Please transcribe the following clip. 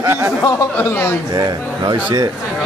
Yeah, nice shit.